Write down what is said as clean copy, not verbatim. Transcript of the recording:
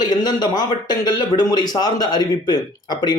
எந்தெந்த மாவட்டங்கள்ல விடுமுறை சார்ந்த அறிவிப்பு அப்படின்னு.